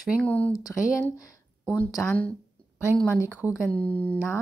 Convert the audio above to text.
Schwingung drehen und dann bringt man die Kugel nah.